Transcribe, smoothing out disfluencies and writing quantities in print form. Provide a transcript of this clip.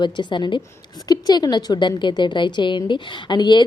వచ్చేసానండి. స్కిప్ చేయకుండా చూడడానికి అయితే ట్రై చేయండి. అండ్ ఏ